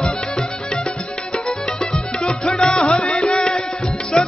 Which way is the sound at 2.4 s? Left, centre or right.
Centre.